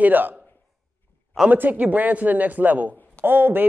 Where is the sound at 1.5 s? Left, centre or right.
Right.